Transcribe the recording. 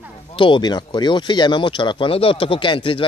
Tóbin akkor, jó? Figyelj, mert mocsarak van oda, ott akkor kentridve.